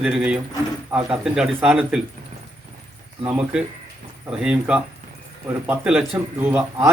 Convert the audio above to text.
തരികയും ആ കത്തിന്റെ അടിസ്ഥാനത്തിൽ നമുക്ക് റഹീംക്ക ഒരു 10 ലക്ഷം രൂപ.